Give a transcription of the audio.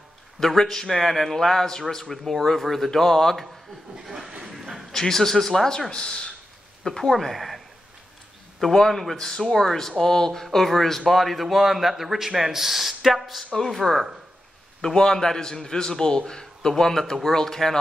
the rich man and Lazarus, with moreover the dog, Jesus is Lazarus, the poor man, the one with sores all over his body, the one that the rich man steps over, the one that is invisible, the one that the world cannot.